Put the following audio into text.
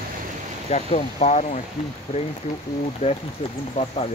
Que acamparam aqui em frente o 12º Batalhão.